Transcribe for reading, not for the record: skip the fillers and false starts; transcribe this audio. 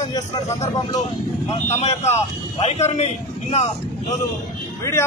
చేస్తున్న సందర్భంలో తమ యొక్క వైఖరిని నిన్న ఈరోజు మీడియా.